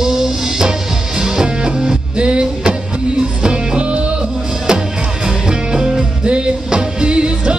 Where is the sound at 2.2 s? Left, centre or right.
Right.